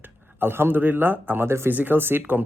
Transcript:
আলহামদুলিল্লাহ, আমাদের physical seat.